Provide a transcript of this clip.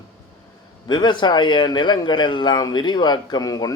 விவசாய நிலங்களெல்லாம் விரிவாக்கம்.